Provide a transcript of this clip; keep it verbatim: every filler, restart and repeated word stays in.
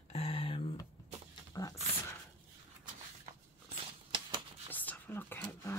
Um, let's just have a look at that.